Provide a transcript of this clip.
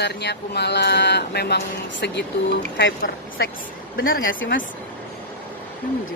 Sebenarnya Kumala memang segitu hyper seks, benar nggak sih, Mas?